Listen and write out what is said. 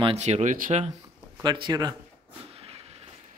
Ремонтируется квартира.